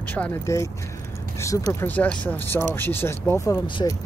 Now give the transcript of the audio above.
Trying to date, super possessive. So she says both of them say